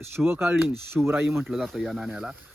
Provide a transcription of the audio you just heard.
शिवकालीन शिवराई म्हटलं जातं या नाण्याला.